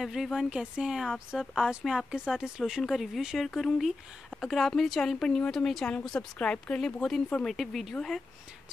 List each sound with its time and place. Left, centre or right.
0.0 s speech: centre
2.8 s speech: centre
3.4 s speech: centre
6.3 s speech: left